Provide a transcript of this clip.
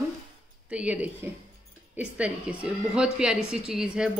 तो ये देखिए इस तरीके से बहुत प्यारी सी चीज़ है।